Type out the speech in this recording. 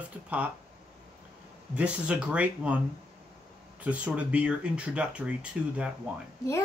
Pape. This is a great one to sort of be your introductory to that wine. Yeah.